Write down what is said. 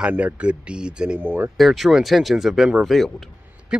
Behind their good deeds anymore. Their true intentions have been revealed.